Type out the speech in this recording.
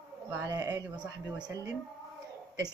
وعلى آله وصحبه وسلم.